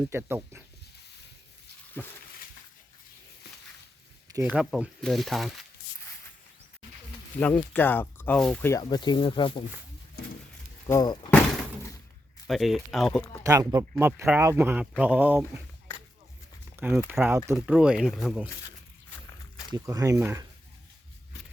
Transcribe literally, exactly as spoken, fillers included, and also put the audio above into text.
จะตก โอเคครับผมเดินทาง หลังจากเอาขยะไปทิ้งนะครับผม ก็ ไปเอาทางมะพร้าวมาพร้อม การมะพร้าวต้นกล้วยนะครับผม ที่เขาให้มา